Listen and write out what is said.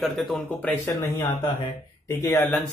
करते तो उनको प्रेशर नहीं आता है, ठीक है, या लंच।